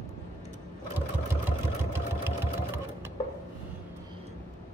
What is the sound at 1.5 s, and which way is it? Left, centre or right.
Vehicle, centre.